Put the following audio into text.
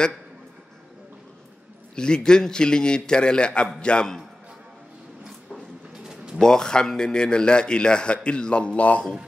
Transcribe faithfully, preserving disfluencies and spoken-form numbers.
Nag li gën ci li ñuy terele ab jaam boo xam ne nee na laa ilaha illa Allahu.